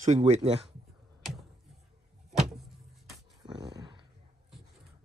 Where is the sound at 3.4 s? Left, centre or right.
Centre.